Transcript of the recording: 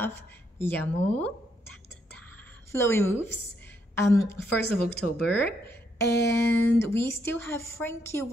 Lhamo, Flowy Moves, 1st of October. And we still have Frankie.